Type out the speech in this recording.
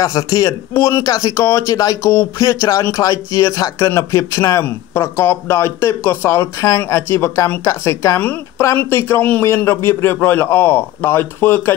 កាសធាតុ។ 4 កសិករជាដៃគូភាគច្រើនក្លាយជាសហគ្រិនភាពឆ្នើមប្រកបដោយទេពកោសល្យខាងអាជីវកម្មកសិកម្ម។ 5 ទីក្រុងមានរបៀបរៀបរយល្អដោយធ្វើកិច្ច